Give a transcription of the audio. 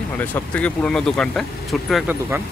মানে সব থেকে পুরনো দোকানটা, ছোট্ট একটা দোকান।